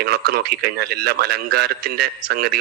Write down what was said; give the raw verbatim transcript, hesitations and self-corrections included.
കാര്യങ്ങളൊക്കെ നോക്കിക്കഴിഞ്ഞാൽ എല്ലാം അലങ്കാരത്തിന്റെ സംഗതികൾ.